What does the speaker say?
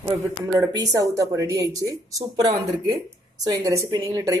நம்மளோட பீஸா ஊத்தாப்பம் ரெடி ஆயிடுச்சு. சூப்பராக வந்திருக்கு. ஸோ இந்த ரெசிபி நீங்களும் ட்ரை.